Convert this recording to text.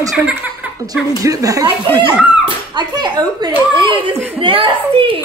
I'm trying to get it back. I can't open it. Ew, this is nasty.